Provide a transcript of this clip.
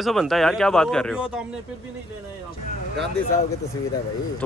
सौ बनता है यार, क्या बात कर रहे हो? तो हमने फिर भी नहीं लेना है। गांधी साहब की तस्वीर है भाई। तो।